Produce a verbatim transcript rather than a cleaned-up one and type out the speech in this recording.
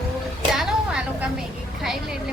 ચાલો, આ લોકો મેગી ખાઈ લે એટલે.